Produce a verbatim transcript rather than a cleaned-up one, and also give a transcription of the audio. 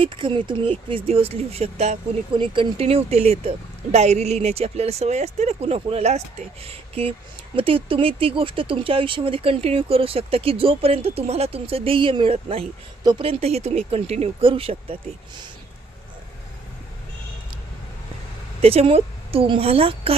कमीत कमी तुम्ही एकवीस दिवस लिहू शकता. कुणी कोणी कंटिन्यू ते लिहितं. डायरी लिहिण्याची आपल्याला सवय असते ना, कुणाकुणाला असते की मग ते तुम्ही ती गोष्ट तुमच्या आयुष्यामध्ये कंटिन्यू करू शकता की जोपर्यंत तुम्हाला तुमचं ध्येय मिळत नाही तोपर्यंत हे तुम्ही कंटिन्यू करू शकता ते. त्याच्यामुळं तुम्हाला काय.